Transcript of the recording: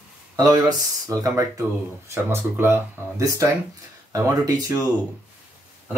Hello viewers, welcome back to Sharma's Gurukula. This time I want to teach you